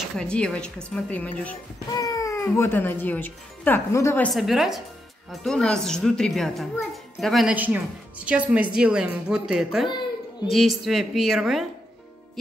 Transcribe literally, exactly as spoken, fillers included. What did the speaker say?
Девочка, смотри, Мадюш. Вот она, девочка. Так, ну давай собирать, а то нас ждут ребята. Давай начнем. Сейчас мы сделаем вот это действие первое.